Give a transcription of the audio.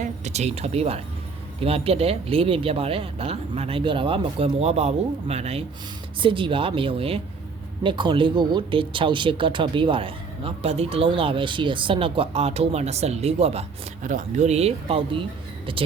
တစ်ချိန်ထွက်ပေးပါတယ်ဒီမှာပြတ်တယ်လေးပင်ပြတ်ပါတယ်ဒါအမှန်တိုင်းပြောတာပါမကွယ်မဝပါဘူးအမှန်တိုင်းစစ်ကြည့်ပါမယုံရင်2ခွန်4ကိုကို168ကတ်ထွက်ပေးပါတယ်နော်ပတ်သီးတစ်လုံးသာပဲရှိတဲ့12ကွက်အာထိုးမှ24ကွက်ပါ။အဲ့တော့အမျိုးတွေပေါက်သီးတစ်ချိန်။